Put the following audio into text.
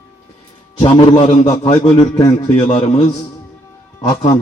Çamurlarında kaybolurken kıyılarımız, akan.